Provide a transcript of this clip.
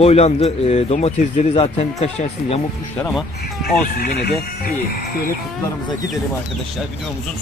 Boylandı. Domatesleri zaten birkaç tanesini yamultmuşlar ama olsun, yine de iyi. Şöyle kutularımıza gidelim arkadaşlar. Videomuzun